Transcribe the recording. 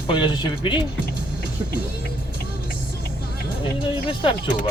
Po ile żeście wypili? Trzy piwa. No i wystarczyło.